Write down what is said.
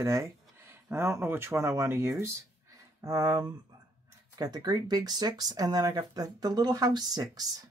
Today. I don't know which one I want to use. Got the great big six, and then I got the little house six.